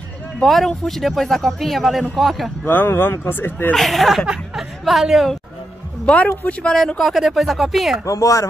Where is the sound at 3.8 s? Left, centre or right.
Centre.